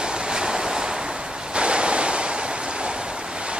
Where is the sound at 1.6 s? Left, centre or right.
Right.